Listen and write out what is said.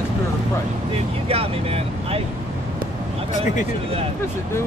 Spirit of Christ. Dude, you got me, man. I got no answer to that. Listen, dude.